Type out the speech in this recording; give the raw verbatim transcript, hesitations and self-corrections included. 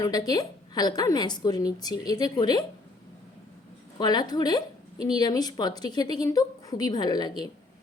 আলুটাকে হালকা ম্যাশ করে নিচ্ছি। এতে করে কলা থোড়ের নিরামিষ পদটি খেতে কিন্তু খুবই ভালো লাগে।